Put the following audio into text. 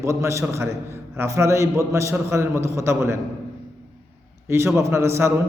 বদমাশ সরকারে। আর আপনারা এই বদমাশ সরকারের মতো কথা বলেন, এইসব আপনারা ছাড়ুন।